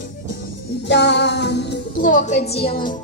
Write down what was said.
Да, плохо дело.